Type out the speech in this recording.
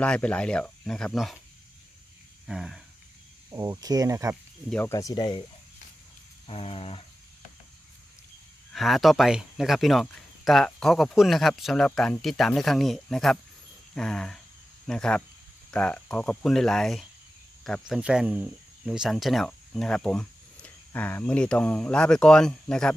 ลายไปหลายแล้วนะครับเนาะ โอเคนะครับ เดี๋ยวก็สิได้หาต่อไปนะครับพี่น้อง ก็ขอขอบคุณนะครับสำหรับการติดตามในครั้งนี้นะครับ นะครับ ก็ขอขอบคุณหลายๆ กับแฟนๆ หนุ่ยอีสานแชนแนลนะครับผม มื้อนี้ต้องลาไปก่อนนะครับ